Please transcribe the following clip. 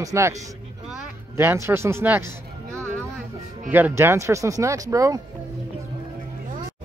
Snacks. What? Dance for some snacks. No, I don't want. You gotta dance for some snacks, bro.